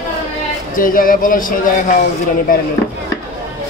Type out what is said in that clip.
যে জায়গায় বলেন সেই জায়গায় খাওয়া বিরিয়ানি বাইরে।